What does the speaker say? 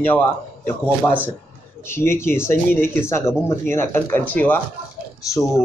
Yawa da kuma basir. Shi yake sanyi ne yake sa gaban mutum yana ƙanƙancewa. So.